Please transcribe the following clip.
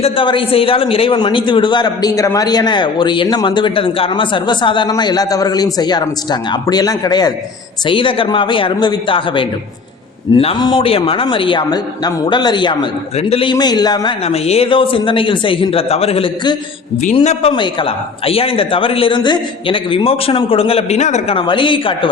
எந்த தவறை செய்தாலும் இறைவன் மன்னித்து விடுவார் அப்படிங்கிற மாதிரியான ஒரு எண்ணம் வந்துவிட்டதன் காரணமாக சர்வசாதாரணமாக எல்லா தவறுகளையும் செய்ய ஆரம்பிச்சிட்டாங்க. அப்படியெல்லாம் கிடையாது. செய்த கர்மாவை அனுபவித்தாக வேண்டும். நம்முடைய மனம் அறியாமல், நம் உடல் அறியாமல், ரெண்டுலையுமே இல்லாம நம்ம ஏதோ சிந்தனையில் செய்கின்ற தவறுகளுக்கு விண்ணப்பம் வைக்கலாம். ஐயா, இந்த தவறிலிருந்து எனக்கு விமோக்ஷனம் கொடுங்கள் அப்படின்னா அதற்கான வழியை காட்டுவார்.